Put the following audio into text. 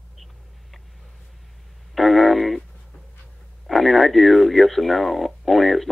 I mean, I do, yes and no. Only as